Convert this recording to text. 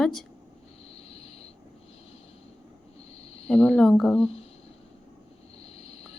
এবং লঙ্কা।